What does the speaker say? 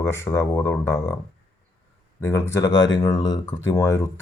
അപകർഷതാബോധം ഉണ്ടാകാം. നിങ്ങൾക്ക് ചില കാര്യങ്ങളിൽ കൃത്യമായൊരു